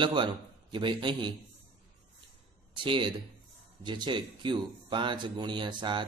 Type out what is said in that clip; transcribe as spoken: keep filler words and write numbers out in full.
લખવાનું કે ભાઈ, અહીં છેદ જે છે ક્યુ પાંચ ગુણ્યા સાત.